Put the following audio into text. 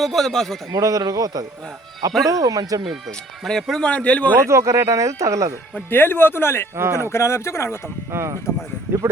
Boss పోతుంది. 300 పోతుంది. అప్పుడు మంచిగా మిగులుతుంది. మనం ఎప్పుడు మనం డైలీ రోజు ఒక రేట్ అనేది తగలదు. మనం డైలీ పోతున్నాలే, ఒక నాలుగు తప్పించి ఒక నాలుగు పోతాం. మొత్తం మనది. ఇప్పుడు.